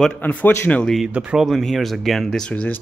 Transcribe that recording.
But unfortunately, the problem here is again this resistor.